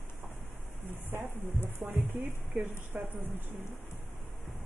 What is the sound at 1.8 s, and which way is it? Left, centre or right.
Speech, right.